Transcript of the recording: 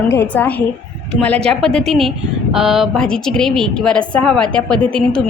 घ्यायचा आहे. तुम्हाला ज्या पद्धतीने भाजीची ग्रेव्ही किंवा रस्सा हवा त्या पद्धतीने तुम्ही.